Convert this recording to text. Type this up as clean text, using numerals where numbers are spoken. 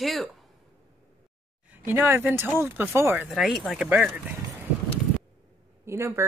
Two. You know, I've been told before that I eat like a bird. You know, birds.